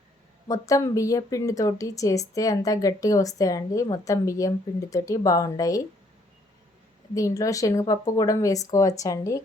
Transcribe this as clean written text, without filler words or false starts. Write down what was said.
మొత్తం బియ్య పిండితోటి చేస్తే అంతా గట్టిగా వస్తాయండి. మొత్తం బియ్యం పిండితోటి బాగుండాయి. దీంట్లో శనగపప్పు కూడా వేసుకోవచ్చండి.